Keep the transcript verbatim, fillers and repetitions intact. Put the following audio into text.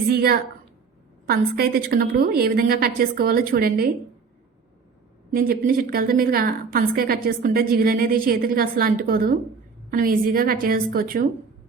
ఈజీగా పనసకాయ తెచ్చుకున్నప్పుడు ఏ విధంగా కట్ చేసుకోవాలో చూడండి. నేను చెప్పిన చిట్కాలతో మీరు పనసకాయ కట్ చేసుకుంటే జిగురు అనేది చేతులకి అసలు అంటుకోదు. మనం ఈజీగా కట్ చేసుకోవచ్చు.